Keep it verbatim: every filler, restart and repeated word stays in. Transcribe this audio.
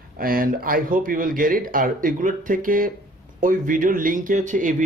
And I hope you will get it. আর এগুলোর থেকে ওই ভিডিওর লিঙ্কে হচ্ছে এই।